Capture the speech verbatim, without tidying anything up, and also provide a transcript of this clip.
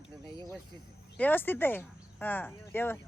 व्यवस्थित. व्यवस्थित आहे. हा, व्यव-